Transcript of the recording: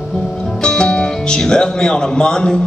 She left me on a Monday.